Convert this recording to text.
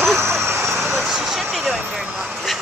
What she should be doing during lunch.